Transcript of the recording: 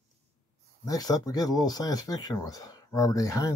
Next up, we get a little science fiction with Robert A.